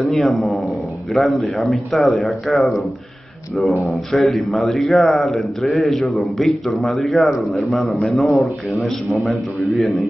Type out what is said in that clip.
Teníamos grandes amistades acá, don Félix Madrigal, entre ellos, don Víctor Madrigal, un hermano menor que en ese momento vivía en